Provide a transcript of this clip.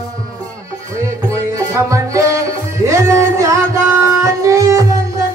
कोई कोई घमंडे रे जागा निरंजन।